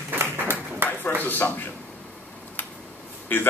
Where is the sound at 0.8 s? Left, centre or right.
Right.